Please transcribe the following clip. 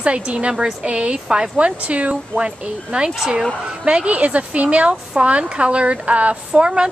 ID number is A5121892. Maggie is a female, fawn-colored, 4-month.